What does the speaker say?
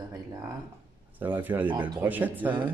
Ça va faire des belles brochettes, ça. Hein.